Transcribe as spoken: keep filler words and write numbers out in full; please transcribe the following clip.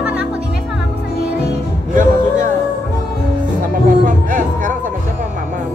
Kan aku di mes mamaku sendiri. Enggak, maksudnya sama papa. Eh, sekarang sama siapa? Mama.